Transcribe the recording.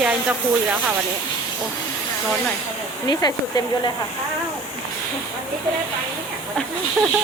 ยร์อินเตอร์พูลอีกแล้วค่ะวันนี้ โอ้ร้อนหน่อย นี่ใส่สูทเต็มยศเลยค่ะ วันนี้จะได้ไปเนี่ย